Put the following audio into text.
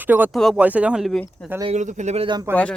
করতে হবে, পয়সা যখন নিবি। তাহলে এগুলো তো ফেলে ফেলে যাম।